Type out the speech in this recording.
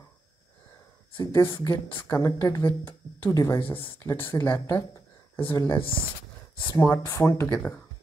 See, this gets connected with two devices, let's say laptop as well as smartphone together.